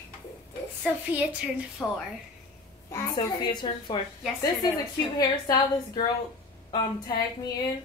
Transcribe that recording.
Sophia turned 4. Sophia turned 4. This is a cute hairstyle this girl tagged me in.